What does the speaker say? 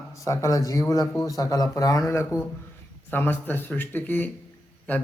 సకల జీవులకు, సకల ప్రాణులకు, సమస్త సృష్టికి.